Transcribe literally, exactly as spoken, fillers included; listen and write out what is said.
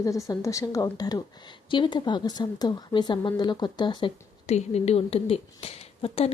సంతోషంగా ఉంటారు. జీవిత భాగస్వామితో మీ సంబంధంలో కొత్త శక్తి నిండి ఉంటుంది. మొత్తానికి.